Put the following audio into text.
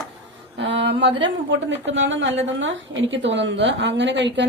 മധുരം മുമ്പോട്ട് നിൽക്കുന്നതാണ് നല്ലതെന്ന് എനിക്ക് തോന്നുന്നത്. അങ്ങനെ കഴിക്കാൻ.